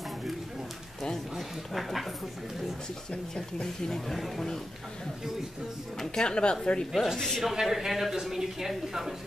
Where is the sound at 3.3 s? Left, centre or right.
Centre.